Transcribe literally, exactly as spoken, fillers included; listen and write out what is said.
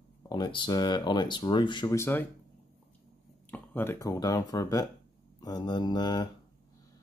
On its, uh, on its roof, shall we say. Let it cool down for a bit, and then uh,